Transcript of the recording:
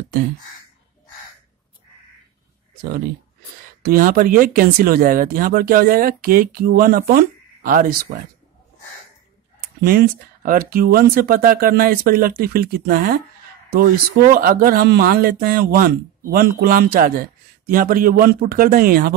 हैं, सॉरी, तो यहाँ पर ये कैंसिल हो जाएगा, तो यहाँ पर क्या हो जाएगा, K Q1 upon R square। Means अगर Q1 से पता करना है इस पर इलेक्ट्रिक फील्ड कितना है, तो इसको अगर हम मान लेते हैं 1 कूलम चार्ज है, तो यहाँ पर ये 1 पुट कर देंगे, यहाँ पर।